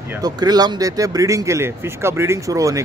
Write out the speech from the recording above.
तो क्रिल हम देते हैं ब्रीडिंग के लिए, फिश का ब्रीडिंग शुरू होने।